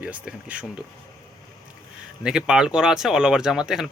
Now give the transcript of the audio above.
দেখেন কি সুন্দর, নেকে পার্ল করা আছে অল ওভার জামাতে, এখানে।